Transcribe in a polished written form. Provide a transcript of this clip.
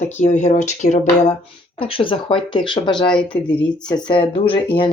Такі огірочки робила. Так що заходьте, якщо бажаєте, дивіться. Це дуже, я